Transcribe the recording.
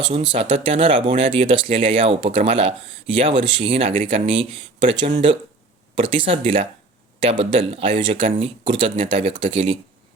पासून सातत्यानं राबवण्यात येत असलेल्या या उपक्रमाला यावर्षीही नागरिकांनी प्रचंड प्रतिसाद दिला, त्याबद्दल आयोजकांनी कृतज्ञता व्यक्त केली.